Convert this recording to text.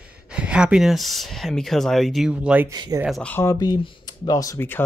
happiness, and because I do like it as a hobby, but also because